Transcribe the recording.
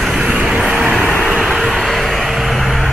(no speech)